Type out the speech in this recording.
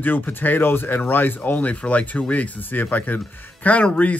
Do potatoes and rice only for like 2 weeks and see if I could kind of